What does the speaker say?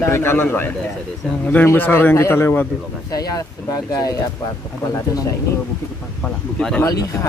Perikanan, Pak, ya? Ada yang besar yang kita lewat tuh. Saya sebagai kepala desa ini melihat.